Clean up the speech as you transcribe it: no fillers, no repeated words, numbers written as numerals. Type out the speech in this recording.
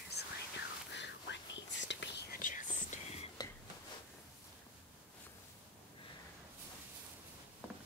So I know what needs to be adjusted.